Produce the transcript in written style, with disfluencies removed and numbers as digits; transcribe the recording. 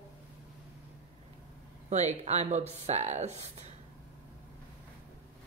Like, I'm obsessed.